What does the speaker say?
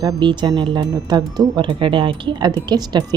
ಬೀಜನೆಲ್ಲನೂ ತೆಗೆದು ಹೊರಗಡೆ ಹಾಕಿ ಅದಕ್ಕೆ ಸ್ಟಫಿಂಗ್.